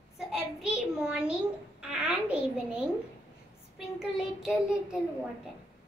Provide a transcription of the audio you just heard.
So every morning and evening, sprinkle little little water.